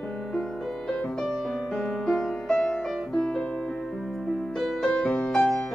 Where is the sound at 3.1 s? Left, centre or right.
Centre.